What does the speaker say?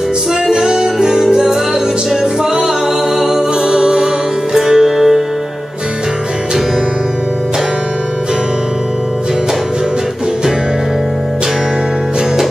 才能得到解放。